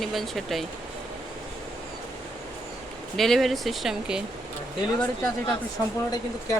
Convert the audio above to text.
নেবেন সেটাই। Delivery system কি? ডেলিভারি চার্জ এটা আপনি সম্পূর্ণটাই কিন্তু ক্যাশ।